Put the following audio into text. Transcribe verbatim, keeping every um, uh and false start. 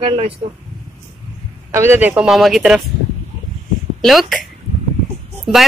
कर लो इसको। अभी तो देखो मामा की तरफ, लुक, बाय।